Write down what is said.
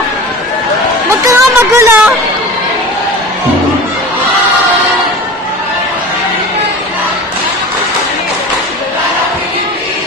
Huwag ka nga magulo!